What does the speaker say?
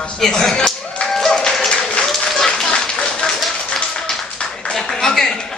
Yes. Oke.